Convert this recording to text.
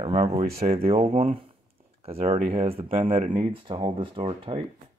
Remember, we saved the old one because it already has the bend that it needs to hold this door tight.